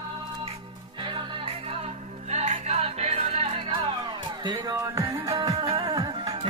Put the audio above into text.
तेरो लहंगा।